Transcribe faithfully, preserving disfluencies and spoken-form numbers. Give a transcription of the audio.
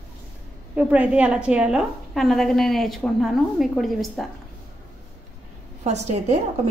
ఇప్పుడైతే ఎలా చేయాలో అన్న దగ్గర నేను నేర్చుకుంటున్నాను, మీకు కూడా చూపిస్తా. ఫస్ట్ అయితే ఒక.